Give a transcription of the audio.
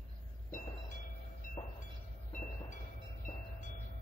(no speech)